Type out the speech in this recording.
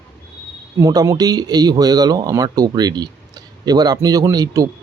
মোটামুটি এই হয়ে গেল আমার টোপ রেডি। এবার আপনি যখন এই টোপ